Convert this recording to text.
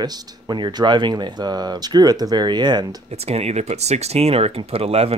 When you're driving the screw at the very end, it's going to either put 16 or it can put 11.